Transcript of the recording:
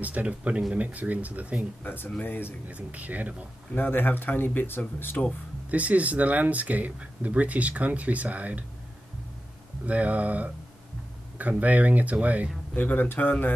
Instead of putting the mixer into the thing. That's amazing. It's incredible. Now they have tiny bits of stuff. This is the landscape, the British countryside. They are conveying it away. They're going to turn